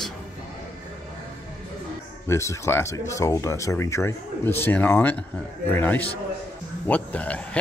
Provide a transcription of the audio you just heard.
This is classic, this old serving tray with Santa on it. Very nice. What the heck?